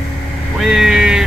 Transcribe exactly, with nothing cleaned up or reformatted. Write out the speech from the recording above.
We